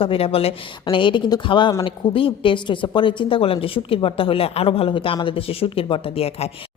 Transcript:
বলে মানে এটা কিন্তু খাওয়া মানে খুবই টেস্ট হয়েছে। পরে চিন্তা করলাম যে শুটকির ভর্তা হলে আরও ভালো হতো, আমাদের দেশে শুটকির ভর্তা দিয়ে খায়।